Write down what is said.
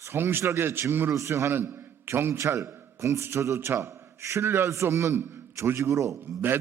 성실하게 직무를 수행하는 경찰, 공수처조차 신뢰할 수 없는 조직으로.